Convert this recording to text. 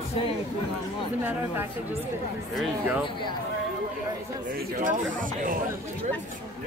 As a matter of fact, I just There you go. There you go.